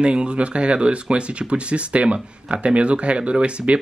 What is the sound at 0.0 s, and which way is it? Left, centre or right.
Speech, right.